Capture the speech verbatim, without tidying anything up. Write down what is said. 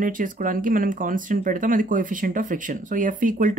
చేసుకోవడానికి మనం కాన్స్టెంట్ పెడతాం, అది coefficient of friction. So F equal to.